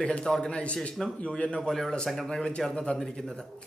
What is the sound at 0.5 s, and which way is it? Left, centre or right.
A man's voice, left.